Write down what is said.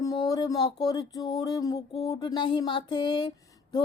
মোর মকর চূড় মুকুট নাহি মাথে।